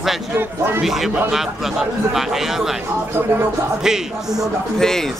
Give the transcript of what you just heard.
Pleasure to be here with my brother, my ALA. Peace. Peace.